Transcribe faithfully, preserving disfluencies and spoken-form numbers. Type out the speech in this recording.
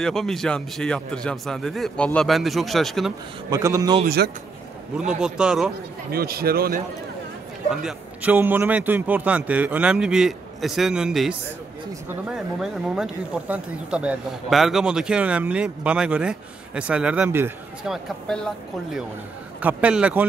Yapamayacağın bir şey yaptıracağım sana dedi. Vallahi ben de çok şaşkınım. Bakalım ne olacak? Bruno Bottaro, Mio Cicerone. Andiamo. C'è un monumento importante. Önemli bir eserin önündeyiz. Sì, secondo me è il, momento, il monumento più importante di tutta Bergamo. Bergamo'daki en önemli bana göre eserlerden biri. Si chiama Cappella Colleoni. Cappella con.